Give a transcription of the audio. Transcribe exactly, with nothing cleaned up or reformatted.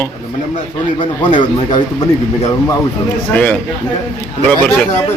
એટલે મને હમણાં સોનીભાઈનો ફોન આવ્યો હતો. મેં કે આવી તો બની ગયું. મેં કે હવે હું આવું છું. હે, બરાબર છે. આપણે.